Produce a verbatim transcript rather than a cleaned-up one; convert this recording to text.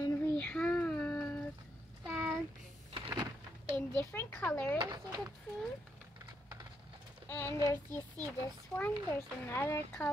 And we have bags in different colors, you can see. And there's, you see this one, there's another color.